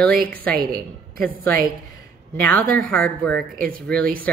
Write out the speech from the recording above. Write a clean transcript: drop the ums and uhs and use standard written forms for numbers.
Really exciting because it's like now their hard work is really starting.